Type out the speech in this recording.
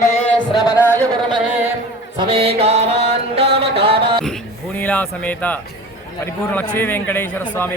శ్రవణాయ కుర్మహే సమే come on కామ కామ. భూనీలా సమేత పరిపూర్ణ లక్ష్మీ వెంకటేశ్వర స్వామి.